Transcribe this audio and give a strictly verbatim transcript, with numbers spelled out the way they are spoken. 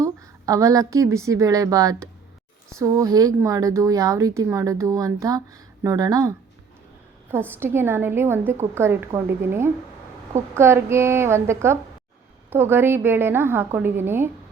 ಅವಲಕ್ಕಿ ಬಿಸಿಬೇಳೆಬಾತ್. ಸೊ ಹೇಗೆ ಮಾಡೋದು, ಯಾವ ರೀತಿ ಮಾಡೋದು ಅಂತ ನೋಡೋಣ. ಫಸ್ಟಿಗೆ ನಾನಿಲ್ಲಿ ಒಂದು ಕುಕ್ಕರ್ ಇಟ್ಕೊಂಡಿದ್ದೀನಿ. ಕುಕ್ಕರ್ಗೆ ಒಂದು ಕಪ್ ತೊಗರಿ ಬೇಳೆನ ಹಾಕ್ಕೊಂಡಿದ್ದೀನಿ.